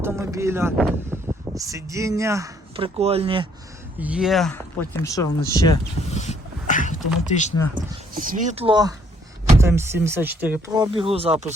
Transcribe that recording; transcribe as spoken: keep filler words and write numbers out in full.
Автомобіля. Сидіння прикольні є. Потім що в нас ще? Автоматичне світло. Там сімдесят чотири пробігу, запуск.